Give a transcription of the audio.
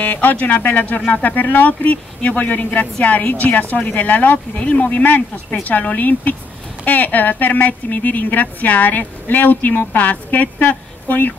Oggi è una bella giornata per Locri, io voglio ringraziare i Girasoli della Locride, il movimento Special Olympics e permettimi di ringraziare l'Eutimo Basket con il